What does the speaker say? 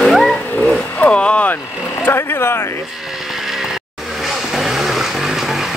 Go on, tidy right.